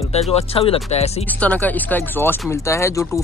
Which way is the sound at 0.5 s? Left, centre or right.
Left.